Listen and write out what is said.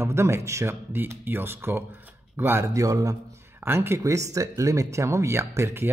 Of the match di Josko Gvardiol. Anche queste le mettiamo via perché